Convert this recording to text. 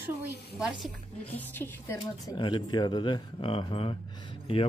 Барсик 2014. Олимпиада, да? Ага. Я.